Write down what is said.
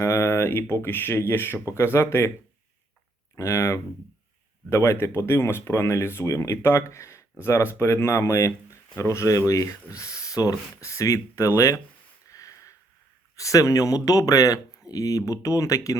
І поки ще є що показати, давайте подивимось, проаналізуємо. І так, зараз перед нами рожевий сорт Світ Теле. Все в ньому добре, і бутон такий.